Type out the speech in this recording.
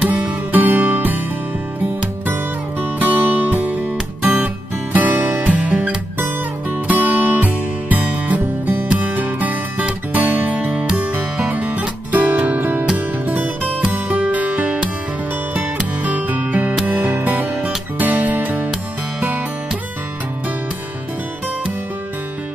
(no speech)